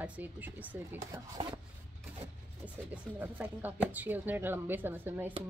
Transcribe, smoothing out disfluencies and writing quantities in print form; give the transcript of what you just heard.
से कुछ इस तरीके का, इस तरीके से मेरा पैकिंग काफ़ी अच्छी है। उतने लंबे समय से मैं इसे।